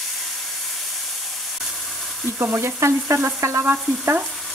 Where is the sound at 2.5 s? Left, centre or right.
Right.